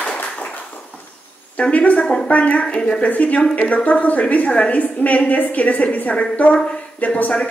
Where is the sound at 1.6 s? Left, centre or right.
Left.